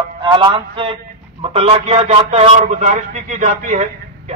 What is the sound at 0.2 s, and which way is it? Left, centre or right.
A man's voice, centre.